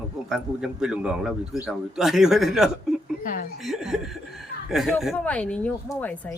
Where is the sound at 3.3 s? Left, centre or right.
Left.